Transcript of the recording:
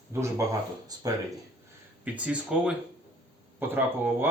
Дуже багато спереді. Під ці сколи потрапила.